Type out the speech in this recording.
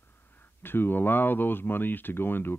to allow those monies to go into